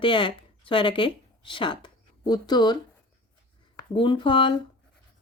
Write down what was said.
1, 6 একে 7। উত্তর গুণফল।